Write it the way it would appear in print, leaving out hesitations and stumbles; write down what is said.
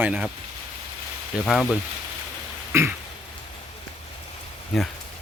นะครับ เดี๋ยวพามาเบิ่ง เนี่ย